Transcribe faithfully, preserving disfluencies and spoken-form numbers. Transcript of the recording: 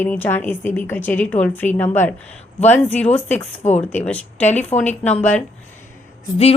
જાણ એસીબી કચેરી toll free number one zero six four તેમજ telephonic number zero.